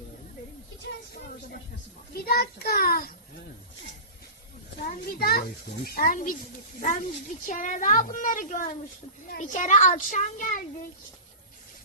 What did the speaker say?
Bir dakika. Ben bir kere daha bunları görmüştüm. Bir kere akşam geldik.